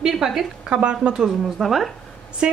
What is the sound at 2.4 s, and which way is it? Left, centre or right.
Speech, centre.